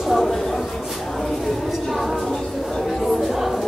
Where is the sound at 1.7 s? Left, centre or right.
Centre.